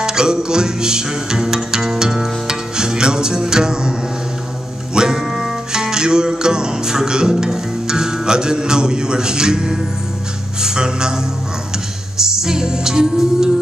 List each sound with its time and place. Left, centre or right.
0.0 s music: centre
4.9 s music: centre
5.2 s music: centre
5.7 s music: centre
12.2 s music: centre